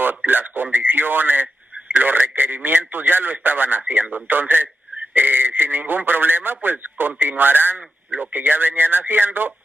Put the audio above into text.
Las condiciones, los requerimientos ya lo estaban haciendo. Entonces, sin ningún problema, pues continuarán lo que ya venían haciendo.